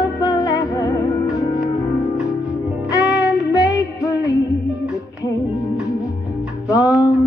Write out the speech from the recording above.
A letter and make believe it came from.